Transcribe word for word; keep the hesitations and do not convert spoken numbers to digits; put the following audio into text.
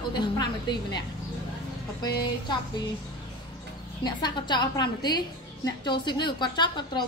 ឧទាហរណ៍ប្រាំនាទីម្នាក់ទៅពេលចប់ពីអ្នកសាក់គាត់ចប់អស់ប្រាំនាទីអ្នកចូលស៊ីបនេះគាត់ចប់គាត់ត្រូវ។